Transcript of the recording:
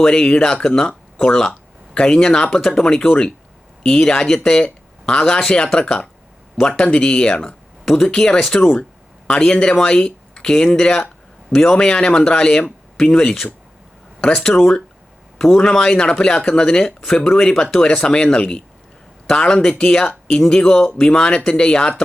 വരെ ഈടാക്കുന്ന കൊള്ള. കഴിഞ്ഞ 48 മണിക്കൂറിൽ ഈ രാജ്യത്തെ ആകാശയാത്രക്കാർ വട്ടം തിരിയുകയാണ്. പുതുക്കിയ റെസ്റ്റ് റൂൾ അടിയന്തരമായി കേന്ദ്ര വ്യോമയാന മന്ത്രാലയം പിൻവലിച്ചു. റെസ്റ്റ് റൂൾ പൂർണ്ണമായി നടപ്പിലാക്കുന്നതിന് ഫെബ്രുവരി 10 വരെ സമയം നൽകി. താളം തെറ്റിയ ഇൻഡിഗോ വിമാനത്തിന്റെ യാത്ര.